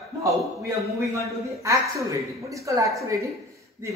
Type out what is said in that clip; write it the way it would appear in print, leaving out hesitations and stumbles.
Now we are moving on to the accelerating. What is called accelerating? The